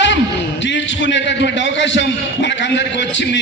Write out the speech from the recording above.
తీర్చుకునేటటువంటి అవకాశం మనకందరికి వచ్చింది.